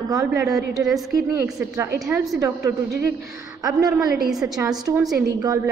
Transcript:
Gallbladder, uterus, kidney, etc. It helps the doctor to detect abnormalities such as stones in the gallbladder.